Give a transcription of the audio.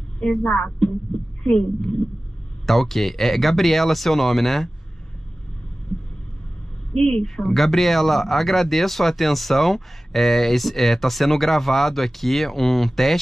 Exato. Sim. Tá ok. É Gabriela seu nome, né? Isso. Gabriela, agradeço a atenção. Tá sendo gravado aqui um teste.